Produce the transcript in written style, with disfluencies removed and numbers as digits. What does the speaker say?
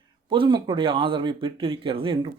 பொதுமக்களுடைய ஆதரவை பெற்றிருக்கிறது என்று.